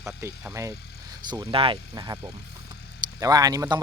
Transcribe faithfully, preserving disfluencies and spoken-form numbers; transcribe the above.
ปกติทำให้ศูนย์ได้นะครับผม แต่ว่าอันนี้มันต้อง